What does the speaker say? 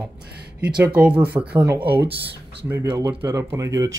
He took over for Colonel Oates, so maybe I'll look that up when I get a